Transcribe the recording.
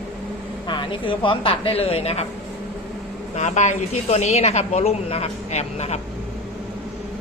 นี่คือพร้อมตัดได้เลยนะครับ หนาบางอยู่ที่ตัวนี้นะครับ volume นะครับแอมนะครับ